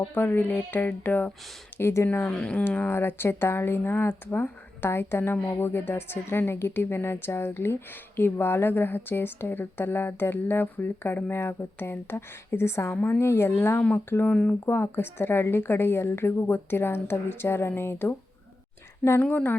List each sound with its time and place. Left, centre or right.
0.1 s speech: left
1.8 s speech: left
2.2 s speech: centre
2.6 s speech: left
19.2 s speech: left